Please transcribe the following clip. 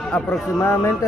Aproximadamente.